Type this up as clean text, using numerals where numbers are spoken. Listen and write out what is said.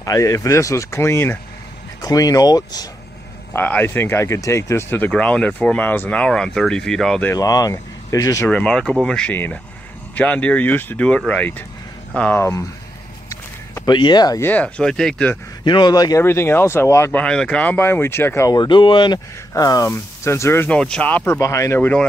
If this was clean, clean oats, I think I could take this to the ground at 4 miles an hour on 30 feet all day long. It's just a remarkable machine. John Deere used to do it right. But yeah. So I take the, you know, like everything else, I walk behind the combine. We check how we're doing. Since there is no chopper behind there, we don't